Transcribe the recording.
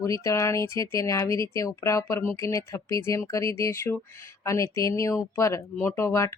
પૂરી તળાણી છે તેને આવી રીતે ઉપરા ઉપર મૂકીને થપ્પી જેમ કરી દઈશું અને તેની ઉપર મોટો વાટ.